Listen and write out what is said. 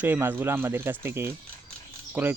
এই মাছগুলো আমাদের কাছ থেকে ক্রয়।